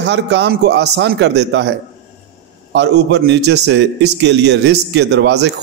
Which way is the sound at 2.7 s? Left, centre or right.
Right.